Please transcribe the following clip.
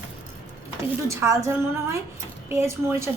একটু ঝাল ঝাল মনে হয়, পেঁয়াজ মরিচ।